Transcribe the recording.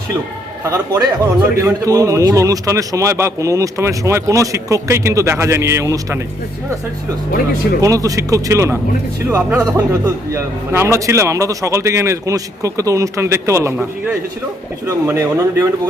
ছিল, থাকার পরে এখন অন্য ডিপার্টমেন্টে। কিন্তু মূল অনুষ্ঠানের সময় বা কোনো অনুষ্ঠানের সময় কোনো শিক্ষককেই কিন্তু দেখা যায়নি এই অনুষ্ঠানে। ছিল না স্যার, ছিল। অনেকে ছিল। কোনো তো শিক্ষক ছিল না। অনেকে ছিল, আপনারা তখন হয়তো না, আমরা ছিলাম, আমরা তো সকাল থেকে এনে কোনো শিক্ষককে তো অনুষ্ঠানে দেখতে পারলাম না। শিক্ষকরা এসেছিল কিছুটা, মানে অন্যান্য ডিপার্টমেন্টে।